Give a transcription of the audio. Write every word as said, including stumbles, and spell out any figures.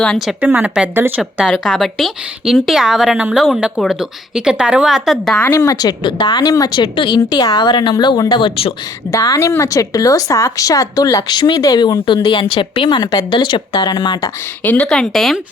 అని చెప్పి మన పెద్దలు చెప్తారు. కాబట్టి ఇంటి ఆవరణంలో ఉండకూడదు. ఇక తర్వాత దానిమ్మ చెట్టు. దానిమ్మ చెట్టు ఇంటి ఆవరణంలో ఉండవచ్చు. దానిమ్మ చెట్టులో సాక్షాత్తు లక్ష్మీదేవి ఉంటుంది అని చెప్పి మన పెద్దలు చెప్తారనమాట. ఎందుకంటే.